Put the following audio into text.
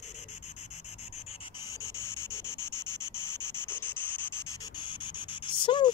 Some